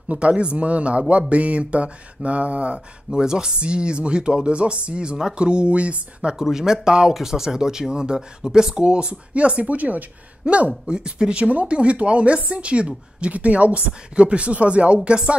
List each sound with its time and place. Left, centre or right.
0.1 s a woman's voice: right
3.1 s speech: centre
6.3 s speech: centre; by 10.0 s right
10.4 s a woman's voice: right
10.9 s speech: centre
11.3 s a woman's voice: right